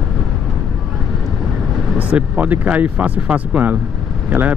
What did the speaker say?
Você pode cair fácil, fácil com ela. Ela é